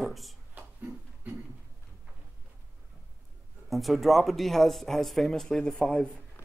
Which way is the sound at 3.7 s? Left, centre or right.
Centre.